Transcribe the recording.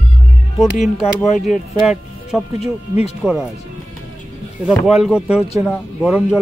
Protein, carbohydrate, fat সব কিছু mixed করা আছে। এটা বয়েল করতে হচ্ছে না, গরম জল।